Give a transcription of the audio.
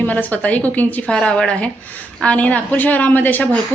मला स्वतःही कुकिंगची फार आवड आहे आणि नागपूर शहरामध्ये अशा भरपूर.